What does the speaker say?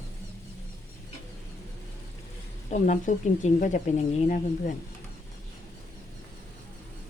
ต้มน้ำซุปจริงๆก็จะเป็นอย่างนี้นะเพื่อนๆ